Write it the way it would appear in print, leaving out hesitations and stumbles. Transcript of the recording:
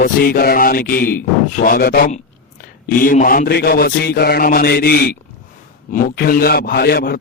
వశీకరణానికి స్వాగతం. ఈ మాంత్రిక వశీకరణం అనేది ముఖ్యంగా భార్యాభర్త.